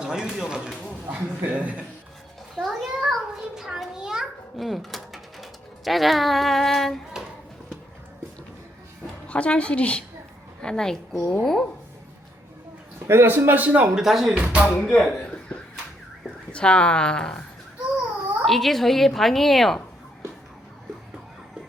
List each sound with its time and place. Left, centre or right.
0.0 s speech: centre
1.0 s speech: right
2.6 s a child's voice: centre
9.2 s a woman's voice: centre
13.1 s speech: right
13.9 s a woman's voice: centre
14.3 s speech: centre
14.8 s a woman's voice: centre
16.5 s a woman's voice: centre
18.4 s a woman's voice: centre